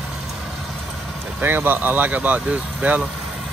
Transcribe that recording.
The thing about I like about this baler,